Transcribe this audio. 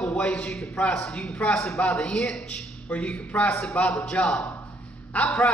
Ways you can price it. You can price it by the inch, or you can price it by the job. I price